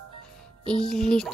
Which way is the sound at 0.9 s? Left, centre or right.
Centre.